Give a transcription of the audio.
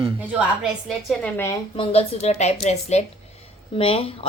ને જો આ બ્રેસલેટ છે ને, મેં મંગલસૂત્ર ટાઈપ બ્રેસલેટ મેં.